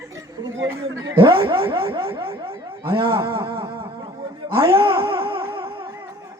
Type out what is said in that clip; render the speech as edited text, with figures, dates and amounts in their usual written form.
હે? આયા આયા.